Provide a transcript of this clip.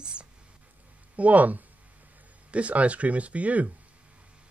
1. This ice cream is for you.